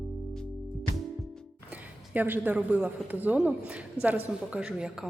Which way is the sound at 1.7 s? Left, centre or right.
Right.